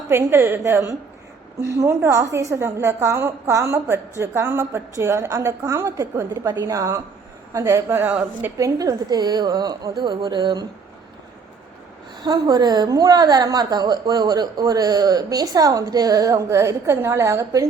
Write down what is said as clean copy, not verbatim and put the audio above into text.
பெண்கள் இந்த மூன்று ஆசையை சொல்கிறாங்களே, காமப்பற்று, அந்த காமத்துக்கு வந்துட்டு பார்த்திங்கன்னா இந்த பெண்கள் வந்துட்டு வந்து ஒரு ஒரு மூலாதாரமாக இருக்காங்க. ஒரு ஒரு ஒரு பேஸாக வந்துட்டு அவங்க இருக்கிறதுனால அவங்க பெண்.